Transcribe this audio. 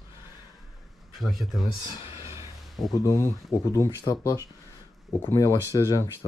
Plaketimiz. Okuduğum kitaplar, okumaya başlayacağım kitap.